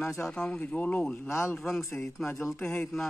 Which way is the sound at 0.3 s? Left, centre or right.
Centre.